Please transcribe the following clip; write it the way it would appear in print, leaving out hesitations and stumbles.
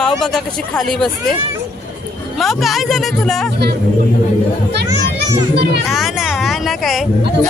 माव बघा कशी खाली बसले. माव, काय झालंय तुला? ना ना ना काय.